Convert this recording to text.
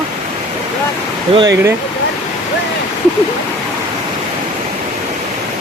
हे बघा इकडे.